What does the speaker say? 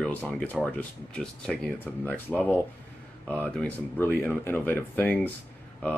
On guitar, just taking it to the next level, doing some really innovative things.